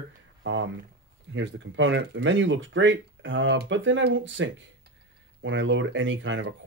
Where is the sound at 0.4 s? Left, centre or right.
Right.